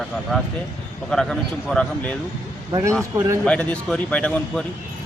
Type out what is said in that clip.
రకాలు రాస్తే ఒక రకం ఇచ్చి ఇంకో రకం లేదు. బయట తీసుకోరి, బయట కొనుక్కోరి.